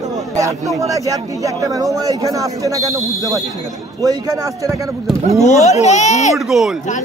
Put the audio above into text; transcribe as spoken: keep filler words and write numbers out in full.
এত মানে গ্যাপ দিয়েছে একটা ম্যান, ও মানে এইখানে আসছে না কেন বুঝতে পারছি না, ও এইখানে আসছে না কেন বুঝতে পারছি না। Good goal, good goal.